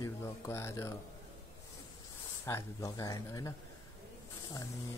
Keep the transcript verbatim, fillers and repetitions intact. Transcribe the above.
भ्लगको आज आज भ्लग आएन होइन। अनि।